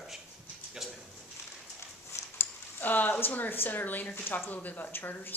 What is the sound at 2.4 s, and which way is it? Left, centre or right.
A woman's voice, left.